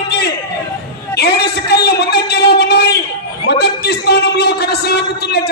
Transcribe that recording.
7 సెకండ్లు ముందంజలో ఉన్నాయి. మొదటి స్థానంలో కొనసాగుతున్న.